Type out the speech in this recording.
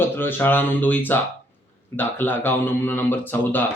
पत्र, शाळा नोंदवहीचा दाखला, गाव नमुना नंबर 14.